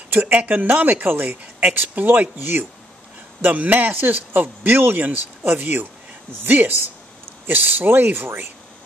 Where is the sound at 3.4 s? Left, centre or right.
Right.